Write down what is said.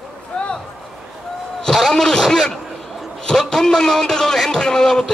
사람으로 치면 손톱만 나온데도 냄새가 나다부터.